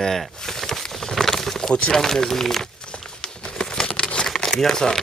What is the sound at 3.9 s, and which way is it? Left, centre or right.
Crumpling, left.